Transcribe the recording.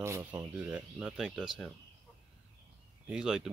I don't know if I'm gonna do that. And I think that's him. He's like the